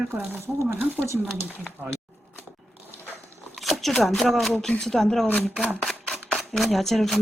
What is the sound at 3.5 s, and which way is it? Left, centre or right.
Speech, centre.